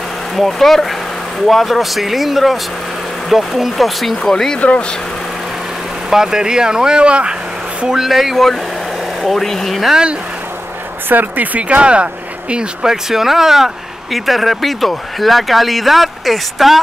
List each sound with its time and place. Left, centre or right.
0.4 s speech: centre
4.6 s speech: left
6.0 s speech: centre
8.1 s speech: centre
11.1 s speech: right
11.6 s speech: right
12.8 s speech: centre